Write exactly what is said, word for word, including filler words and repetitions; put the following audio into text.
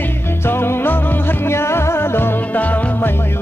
จองน้องหัดยาลองตามไม่อยู่。